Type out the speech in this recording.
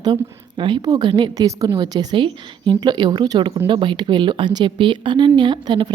అయిపోగానే తీసుకుని వచ్చేసాయి, ఇంట్లో ఎవరూ చూడకుండా బయటకు వెళ్ళు అని చెప్పి అనన్య తన.